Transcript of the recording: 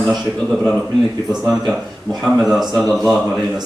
Našeg odabranog miljenika i poslanika Muhammeda sallallahu alejhi ve.